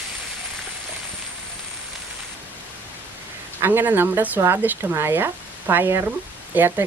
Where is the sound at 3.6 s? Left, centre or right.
Right.